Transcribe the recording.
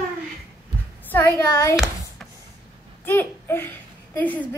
Sorry guys. This has been.